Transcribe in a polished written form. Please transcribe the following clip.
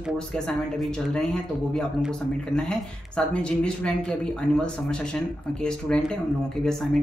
Course के assignment अभी चल रहे हैं तो वो भी आप लोगों को सबमिट करना है। साथ में जिन भी स्टूडेंट के अभी annual summer session के स्टूडेंट हैं उन लोगों के भी असाइनमेंट।